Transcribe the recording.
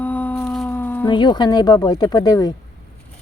Ну, йоханий бабай, ти подиви.